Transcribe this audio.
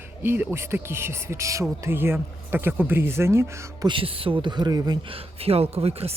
І ось такі ще світшоти є, так як обрізані, по 600 гривень. Фіалковий.